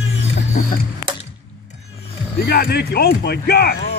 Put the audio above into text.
You got Nicky. Oh my God!